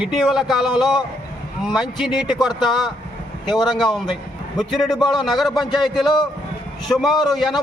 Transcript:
ఇటీవల కాలంలో మంచినీటి కొరత తీవ్రంగా ఉంది. బుచ్చిరెడ్డిపాళెం నగర పంచాయతీలో సుమారు